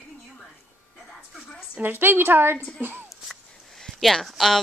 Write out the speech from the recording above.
And there's Baby Tard. Yeah.